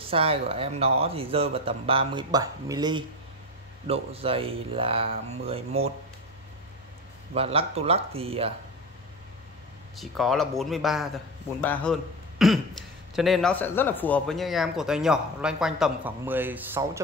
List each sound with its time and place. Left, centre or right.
0.1 s speech: right
7.3 s speech: right
9.9 s a man's voice: centre